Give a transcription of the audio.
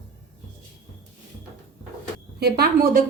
हे पहा मोदक.